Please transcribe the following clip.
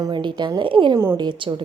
വേണ്ടിയിട്ടാണ് ഇങ്ങനെ മൂടി വെച്ച് കൊടുക്കുന്നത്.